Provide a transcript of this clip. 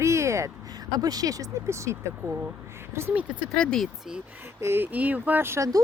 Бред, або ще щось. Не пишіть такого. Розумієте, це традиції. І ваша